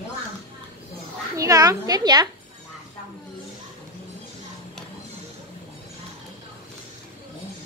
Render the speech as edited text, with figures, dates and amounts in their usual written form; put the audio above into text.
Gì con? Kiếm gì vậy?